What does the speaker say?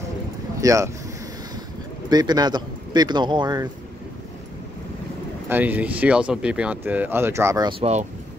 Yeah. Beeping the horn. And she also beeping at the other driver as well.